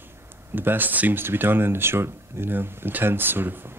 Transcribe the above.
The best seems to be done in a short, intense sort of.